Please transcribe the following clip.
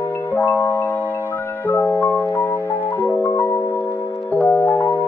(no speech)